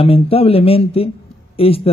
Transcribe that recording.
Lamentablemente, esta